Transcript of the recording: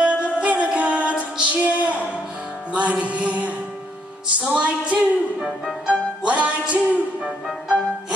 Be the girl to chair mein Heer. So I do what I do.